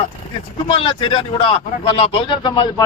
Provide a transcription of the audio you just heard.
ఇది సిగ్గుమాలిన చర్య అని కూడా ఇవాళ బహుజన సమాజ్.